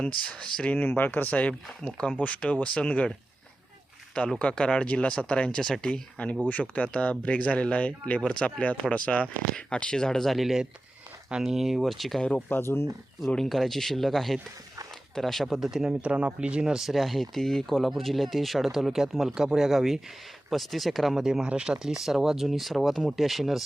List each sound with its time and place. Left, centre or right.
0.0 s speech: left
0.8 s speech: left
1.8 s speech: centre
2.1 s speech: left
4.4 s speech: left
5.1 s speech: centre
6.2 s speech: left; by 10.3 s centre
10.3 s speech: centre
12.5 s speech: left
13.2 s speech: centre
15.6 s speech: centre
15.9 s speech: right
16.9 s speech: centre
21.8 s speech: centre